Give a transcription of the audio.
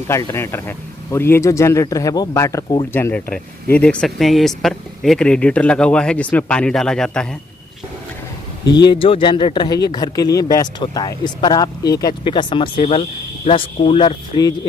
का अल्टरनेटर है। और ये जो जनरेटर है वो water cooled generator है। ये देख सकते हैं, ये इस पर एक रेडिएटर लगा हुआ है जिसमें पानी डाला जाता है। ये जो जनरेटर है ये घर के लिए बेस्ट होता है। इस पर आप 1 HP का submersible plus cooler, fridge,